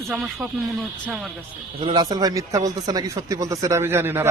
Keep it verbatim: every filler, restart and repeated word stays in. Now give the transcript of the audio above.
আমার স্বপ্ন মনে হচ্ছে আমার কাছে। আসলে রাসেল ভাই মিথ্যা বলতেছে নাকি সত্যি বলতেছে এটা আমি জানি না।